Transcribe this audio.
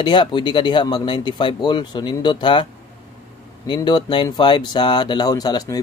Diha pwede ka diha mag 95 all. So nindot ha. Nindot 95 sa dalahon sa alas 9.